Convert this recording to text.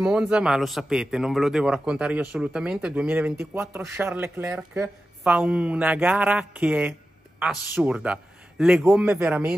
Monza, ma lo sapete, non ve lo devo raccontare io assolutamente. 2024 Charles Leclerc fa una gara che è assurda. Le gomme veramente.